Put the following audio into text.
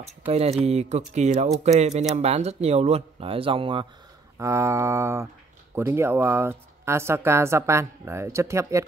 Cây này thì cực kỳ là ok, bên em bán rất nhiều luôn. Đấy, dòng của thương hiệu Asaka Japan. Đấy, chất thép.